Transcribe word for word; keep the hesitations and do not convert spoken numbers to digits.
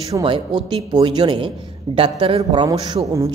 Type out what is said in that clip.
সময় অতি প্রয়োজনে ডাক্তারের পরামর্শ অনুযায়ী।